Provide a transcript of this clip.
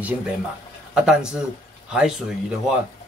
星点嘛，啊，但是海水鱼的话。